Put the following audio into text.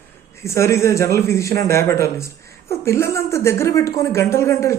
Sir is a general physician and diabetologist. పిల్లల్ని అంత దగ్గర పెట్టుకొని గంటలు గంటలు.